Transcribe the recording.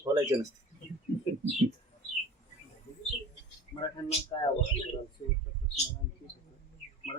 खोलायचे नसते. मराठ्यांना काय आवाहन कराल? शेवटचा प्रश्न आणखी एक.